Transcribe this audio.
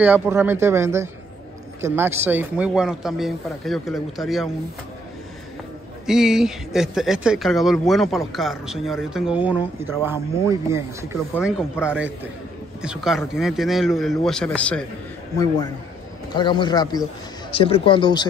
Apple realmente vende, que el MagSafe, muy bueno también para aquellos que les gustaría uno. Y este cargador bueno para los carros, señores. Yo tengo uno y trabaja muy bien, así que lo pueden comprar este en su carro. Tiene el USB-C, muy bueno. Carga muy rápido, siempre y cuando use.